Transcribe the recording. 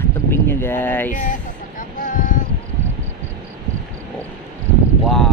Tebingnya guys. Oh, wow.